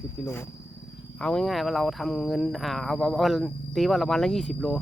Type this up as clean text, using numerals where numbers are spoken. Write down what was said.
10 กิโล เอาง่ายๆว่าเราทำเงินเอาตีว่าละวันละ20 โล